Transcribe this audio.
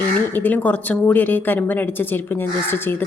ഇനി ഇതിലും കുറച്ചും കൂടി ഒരു കരിമ്പനടിച്ച ചെരുപ്പ് ഞാൻ ജസ്റ്റ് ചെയ്ത്.